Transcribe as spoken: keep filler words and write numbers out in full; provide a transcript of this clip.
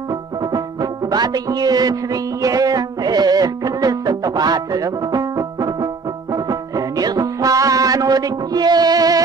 ቱባ ጥይት ብዬ ክልል ሰጠኋት። እኔ እሷን ወድጄ።